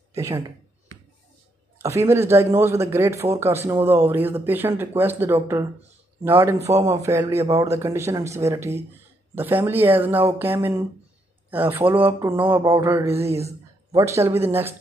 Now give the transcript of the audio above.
Patient. A female is diagnosed with a grade 4 carcinoma of the ovaries. The patient requests the doctor not inform her family about the condition and severity. The family has now come in follow-up to know about her disease. What shall be the next